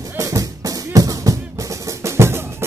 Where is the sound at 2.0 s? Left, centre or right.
Right.